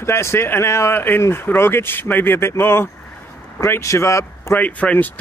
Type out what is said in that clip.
That's it, an hour in Rogic, maybe a bit more. Great Cevap, great friends.